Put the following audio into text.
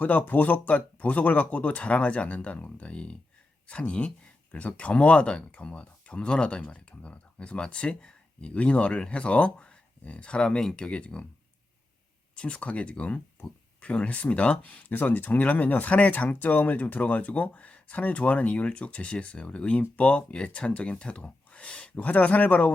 거기다가 보석을 갖고도 자랑하지 않는다는 겁니다. 이 산이. 그래서 겸허하다, 겸허하다, 겸손하다 이 말이에요. 겸손하다. 그래서 마치 이 의인화를 해서 사람의 인격에 지금 친숙하게 지금 표현을 했습니다. 그래서 이제 정리를 하면요. 산의 장점을 좀 들어가지고 산을 좋아하는 이유를 쭉 제시했어요. 그리고 의인법, 예찬적인 태도. 그리고 화자가 산을 바라보는